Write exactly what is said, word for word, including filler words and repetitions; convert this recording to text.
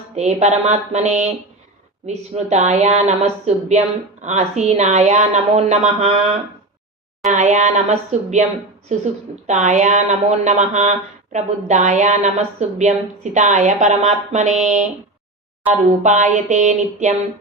నమస్తే పరమాత్మనే. విస్మృతాయ నమస్సుభ్యం ఆసీనాయ నమో నమః. ఆయ నమస్సుభ్యం సుసుప్తాయ నమో నమః. ప్రబుద్ధాయ నమస్సుభ్యం సితాయ పరమాత్మనే. రూపాయ తే నిత్యం.